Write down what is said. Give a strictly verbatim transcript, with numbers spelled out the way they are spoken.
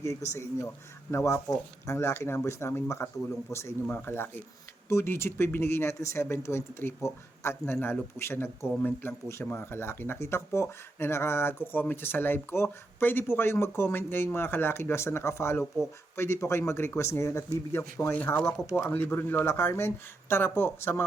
Ko sa inyo. Nawa po, ang lucky numbers namin makatulong po sa inyo, mga kalaki. Two digit po yung binigay natin, seven twenty-three po, at nanalo po siya. Nag-comment lang po siya, mga kalaki. Nakita ko po na naka-comment siya sa live ko. Pwede po kayong mag-comment ngayon, mga kalaki, basta naka-follow po. Pwede po kayong mag-request ngayon at bibigyan ko po ngayon. Hawak ko po ang libro ni Lola Carmen. Tara po sa mga